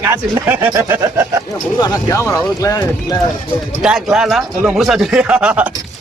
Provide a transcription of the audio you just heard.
காசு இல்ல. கேமரா அவருக்குலாம். டேக்லாம் சொல்ல முழுசா சொல்லியா?